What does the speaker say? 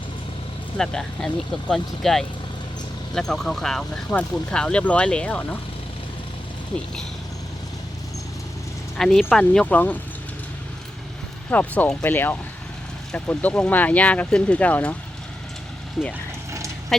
แล้วก็อันนี้ก็ก้อนขี้ไก่ แล้วก็ขาวๆ ก็หว่านปูนขาวเรียบร้อยแล้วเนาะ นี่ อันนี้ปั่นยกร่องรอบสองไปแล้ว แต่ฝนตกลงมาหญ้าก็ขึ้นคือเก่าเนาะ เนี่ย